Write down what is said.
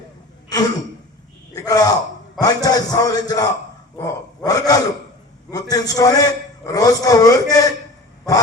ఇక్కడ పంచాయతీ సంబంధించిన వర్గాలు గుర్తించుకొని రోజుకో ఊరికి.